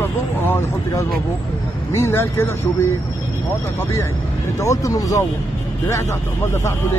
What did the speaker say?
في بقه؟ آه يحط جزمه في بقه. مين اللي قال كده؟ شوبير. وضع طبيعي. انت قلت انه مزور، طلعت امال دفعته ليه؟